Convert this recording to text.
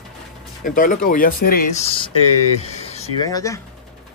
Entonces lo que voy a hacer es, si ven allá,